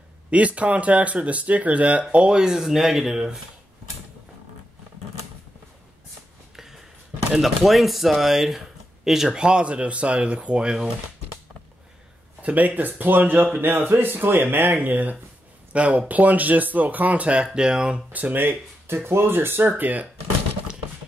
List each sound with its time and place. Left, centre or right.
0.3 s speech: right
2.0 s speech: centre
6.5 s a sound: centre
7.4 s speech: centre
12.4 s speech: right
15.7 s speech: right
18.1 s speech: right
18.4 s speech: right
19.7 s speech: right